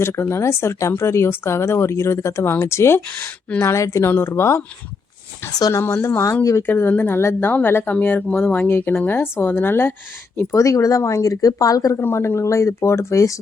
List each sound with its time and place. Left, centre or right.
0.0 s speech: left
5.5 s speech: left
5.8 s speech: left
10.5 s speech: left
11.9 s speech: left